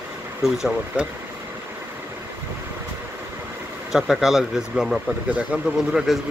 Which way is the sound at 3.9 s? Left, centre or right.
Centre.